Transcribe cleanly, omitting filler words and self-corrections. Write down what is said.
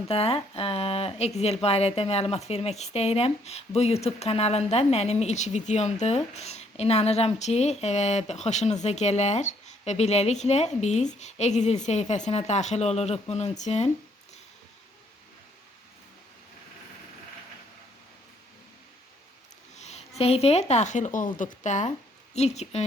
Excel barədə məlumat vermək istəyirəm. Bu YouTube kanalında mənim ilk videomdur. İnanıram ki, xoşunuza gələr və beləliklə biz Excel səhifəsinə daxil oluruq bunun üçün. Səhifəyə daxil olduqda ilk